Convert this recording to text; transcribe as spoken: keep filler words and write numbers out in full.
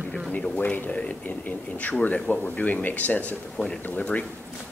We need a way to in, in, ensure that what we're doing makes sense at the point of delivery.